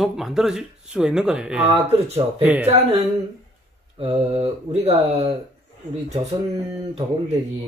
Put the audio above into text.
만들어질 수가 있는 거네요. 예. 아, 그렇죠. 백자는 우리가 우리 조선 도공들이.